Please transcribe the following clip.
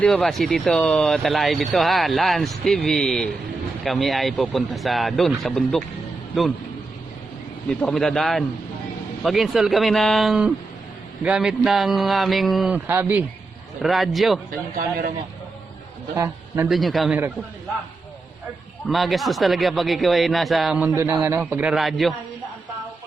Di ba si Tito Talahib ito ha, Lance TV. Kami ay pupunta sa doon, sa bundok. Doon. Dito kami dadaan. Mag-install kami ng gamit ng aming hobby, radyo. Saan yung camera mo? Ha, nandun yung camera ko. Magastos talaga pag ikaw ay nasa mundo ng ano, pagraradyo.